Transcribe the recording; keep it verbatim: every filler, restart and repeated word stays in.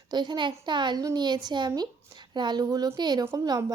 তো এখানে একটা আলু নিয়েছি আমি, আর আলুগুলোকে এরকম লম্বা।